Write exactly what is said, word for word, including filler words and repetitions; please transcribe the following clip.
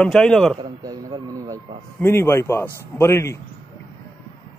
Karamchari Nagar, Karamchari Nagar mini bypass, mini bypass, Bareilly.